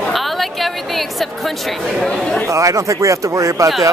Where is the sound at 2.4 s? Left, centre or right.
Right.